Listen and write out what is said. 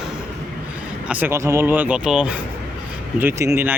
আজকে কথা বলবো গত 2-3 দিন।